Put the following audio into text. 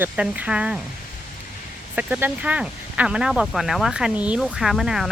กิร์ตด้านข้าง สเกิร์ตด้านข้าง อ่ะมะนาวบอกก่อนนะว่าคันนี้ลูกค้ามะนาว